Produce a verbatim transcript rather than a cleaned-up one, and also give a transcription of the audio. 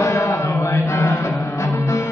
Não vai não.